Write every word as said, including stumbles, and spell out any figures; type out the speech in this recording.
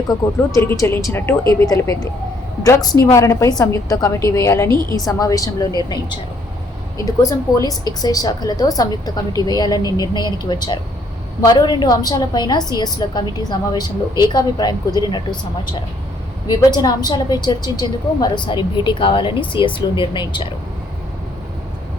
ఒక్క కోట్లు తిరిగి చెల్లించినట్టు ఏపీ తెలిపింది. డ్రగ్స్ నివారణపై సంయుక్త కమిటీ వేయాలని ఈ సమావేశంలో నిర్ణయించారు. ఇందుకోసం పోలీస్, ఎక్సైజ్ శాఖలతో సంయుక్త కమిటీ వేయాలని నిర్ణయానికి వచ్చారు. మరో రెండు అంశాలపైన సీఎస్ల కమిటీ సమావేశంలో ఏకాభిప్రాయం కుదిరినట్టు సమాచారం. విభజన అంశాలపై చర్చించేందుకు మరోసారి భేటీ కావాలని సీఎస్లు నిర్ణయించారు.